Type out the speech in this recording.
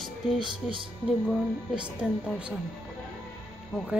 This is the bond is 10,000. Okay.